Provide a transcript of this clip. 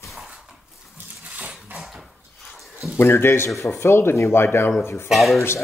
When your days are fulfilled and you lie down with your fathers,